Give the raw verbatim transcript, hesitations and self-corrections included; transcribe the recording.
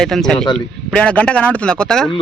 అవుతుంది చలి. చలి. ఇప్పుడు ఏమైనా గంట కనబడుతుందా కొత్తగా?